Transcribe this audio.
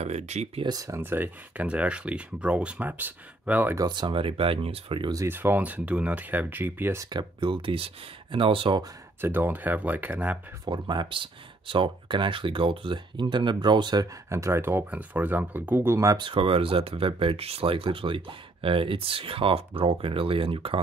Have a GPS and they actually browse maps? Well, I got some very bad news for you. These phones do not have GPS capabilities, and also they don't have like an app for maps. So you can actually go to the internet browser and try to open, for example, Google Maps. However, that web page is like literally it's half broken really, and you can't.